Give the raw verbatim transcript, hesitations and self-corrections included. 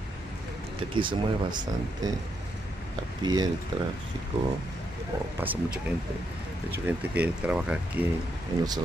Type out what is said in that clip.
Que aquí se mueve bastante a pie el tráfico, o pasa mucha gente. De hecho, gente que trabaja aquí en los